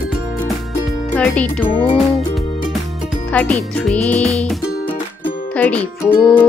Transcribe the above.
32, 33, 34.